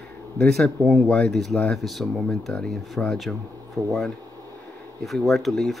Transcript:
There is a point why this life is so momentary and fragile. For one, if we were to live